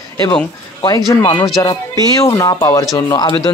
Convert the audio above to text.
এবং কয়েকজন মানুষ যারা পেয়েও না পাওয়ার জন্য আবেদন।